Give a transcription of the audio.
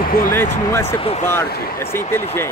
O colete não é ser covarde, é ser inteligente.